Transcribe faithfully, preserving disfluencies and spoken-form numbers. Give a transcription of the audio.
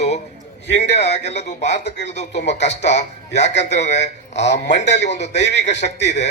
India ಗೆಲ್ಲೋದು, ಭಾರತ ಗೆಲ್ಲೋದು ತುಂಬಾ ಕಷ್ಟ. ಯಾಕಂತ ಹೇಳಿದ್ರೆ ಆ ಮಣ್ಣಲ್ಲಿ ಒಂದು ದೈವಿಕ ಶಕ್ತಿ ಇದೆ.